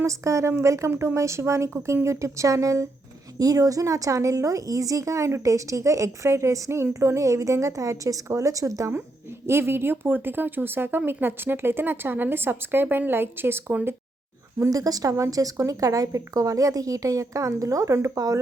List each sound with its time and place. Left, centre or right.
0.0 s a woman's voice: right
9.5 s speech: right
14.6 s a woman's voice: right